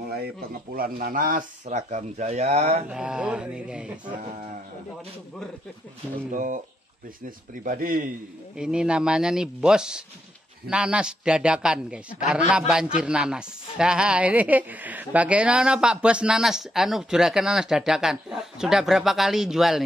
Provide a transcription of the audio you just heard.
Mulai pengepulan nanas Ragam Jaya. Nah, ini guys. Nah, untuk bisnis pribadi. Ini namanya nih bos nanas dadakan guys, karena banjir nanas. Nah, ini bagaimana Pak Bos nanas, anu juragan nanas dadakan? Sudah berapa kali jual nih?